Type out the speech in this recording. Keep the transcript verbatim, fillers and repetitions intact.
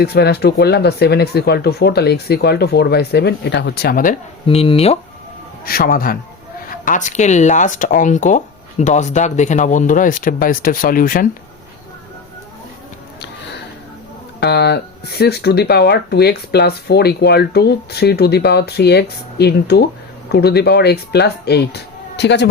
Six minus two করলাম, তা seven x equal to four, তাহলে x equal to four by seven. এটা হচ্ছে আমাদের নির্ণীয় সমাধান। আজকের লাস্ট অঙ্ক দশ দাগ দেখে নাও বন্ধুরা, step by step solution. Six to the power two x plus four equal to three to the power three x into two to the power x plus eight, ঠিক আছে।